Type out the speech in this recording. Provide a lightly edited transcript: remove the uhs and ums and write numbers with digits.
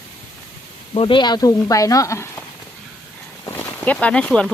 บ่ได้เอาถุงไปเนาะ เก็บเอาในสวน